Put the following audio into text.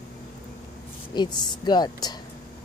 It's got.